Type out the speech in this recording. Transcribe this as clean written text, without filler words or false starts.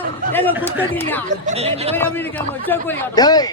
எங்க குடுத்துட்டீங்க. ரெண்டு பேரும் எப்படி இருக்காங்க? கோழி. டேய்.